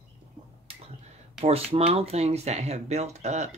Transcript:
For small things that have built up.